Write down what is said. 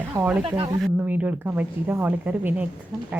ഹാളിൽ കയറി ഒന്നും വീഡിയോ എടുക്കാൻ പറ്റിയില്ല. ഹാളിൽ കയറി പിന്നെ എക്സാം.